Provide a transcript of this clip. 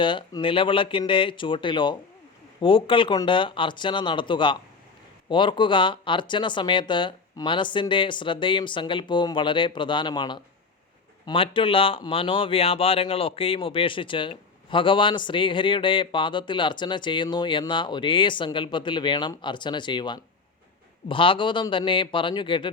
നിലവിളക്കിന്റെ ചുവട്ടിലോ പൂക്കൾ കൊണ്ട് അർച്ചന നടത്തുക. ഓർക്കുക, അർച്ചന സമയത്ത് മനസ്സിന്റെ ശ്രദ്ധയും സങ്കല്പവും വളരെ പ്രധാനമാണ്. മറ്റുള്ള മനോവ്യാപാരങ്ങളൊക്കെയും ഉപേക്ഷിച്ച് ഭഗവാൻ ശ്രീഹരിയുടെ പാദത്തിൽ അർച്ചന ചെയ്യുന്നു എന്ന ഒരേ സങ്കല്പത്തിൽ വേണം അർച്ചന ചെയ്യുവാൻ. ഭാഗവതം തന്നെ പറഞ്ഞു കേട്ടിട്ടുണ്ട്.